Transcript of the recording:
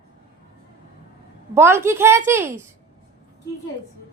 বল কি খেয়েছিস? কি খেয়েছি?